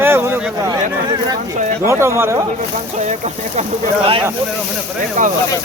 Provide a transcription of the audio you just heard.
જોટો મારે. 551.